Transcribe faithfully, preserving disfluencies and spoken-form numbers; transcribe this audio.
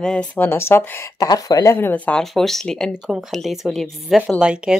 حماس ونشاط. تعرفوا علاه ولا ما تعرفوش؟ لأنكم خليتوا لي بزاف اللايكات.